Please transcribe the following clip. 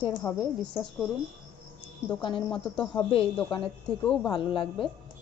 হবে, বিশ্বাস করুন। দোকানের মতো তো হবেই, দোকানের থেকেও ভালো লাগবে।